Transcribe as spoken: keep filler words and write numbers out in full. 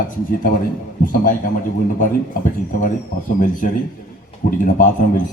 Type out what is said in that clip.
അച്ഛൻ ചീത്ത പറയും. പുസ്തകം വായിക്കാൻ വേണ്ടി വീണ്ടും പറയും. അപ്പം ചീത്ത പറയും. പുസ്തകം വലിച്ചെറിയും, കുടിക്കുന്ന പാത്രം വലിച്ചെറിയും.